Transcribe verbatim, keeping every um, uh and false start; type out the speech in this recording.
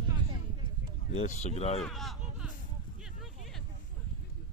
Jeszcze grają.